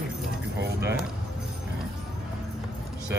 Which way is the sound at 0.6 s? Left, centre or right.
Right.